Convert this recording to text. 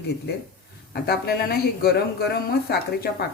घेतले. आता आपल्याला ना हे गरम गरमच साखरेच्या पाकात.